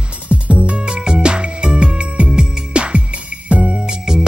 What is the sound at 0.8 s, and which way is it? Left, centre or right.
Music, right.